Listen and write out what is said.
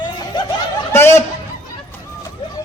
तळ्यात.